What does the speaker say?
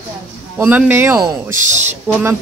我们没有，我们。